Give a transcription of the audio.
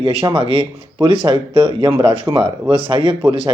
यशामागे police आयुक्त M राजकुमार व सहाय्यक पोलीस.